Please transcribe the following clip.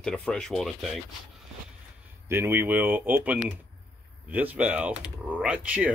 To the freshwater tanks. Then we will open this valve right here.